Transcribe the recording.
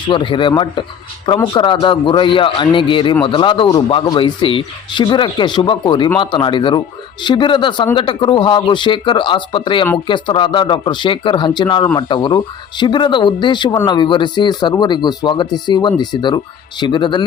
ಈಶ್ವರ್ ಹಿರೇಮಠ್, ಪ್ರಮುಖರಾದ ಗುರಯ್ಯ ಅಣ್ಣಿಗೇರಿ ಮೊದಲಾದವರು ಭಾಗವಹಿಸಿ ಶಿಬಿರಕ್ಕೆ ಶುಭ ಕೋರಿ ಮಾತನಾಡಿದರು. ಶಿಬಿರದ ಸಂಘಟಕರು ಹಾಗೂ ಶೇಖರ್ ಆಸ್ಪತ್ರೆಯ ಮುಖ್ಯಸ್ಥರಾದ ಡಾಕ್ಟರ್ ಶೇಖರ್ ಹಂಚಿನಾಳ್ ಮಠ ಅವರು ಶಿಬಿರದ ಉದ್ದೇಶವನ್ನು ವಿವರಿಸಿ ಸರ್ವರಿಗೂ ಸ್ವಾಗತಿಸಿ ವಂದಿಸಿದರು. ಶಿಬಿರದಲ್ಲಿ.